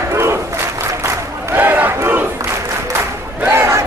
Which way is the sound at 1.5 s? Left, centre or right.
Right.